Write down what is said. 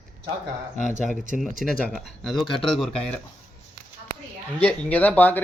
சாக்கா? ஆ, சாக்கு, சின்ன சின்ன சாக்கா. அதுவும் கட்டுறதுக்கு ஒரு கயிறு. இங்கே தான் பார்க்குறேன்.